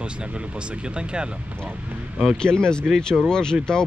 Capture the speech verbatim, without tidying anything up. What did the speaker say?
Negaliu pasakyt, ant kelio buvom. Kelmės greičio ruožai tau.